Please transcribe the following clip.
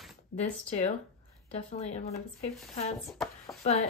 This too, definitely in one of his paper cuts. But